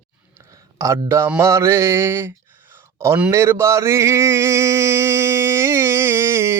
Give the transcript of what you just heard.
আড্ডা মারে অন্যের বাড়ি।